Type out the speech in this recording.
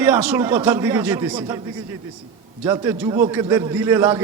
আসল কথার দিকে যেতেছি, যাতে যুবকদের দিলে লাগে।